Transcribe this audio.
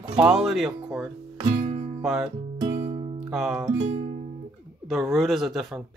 quality of chord, but the root is a different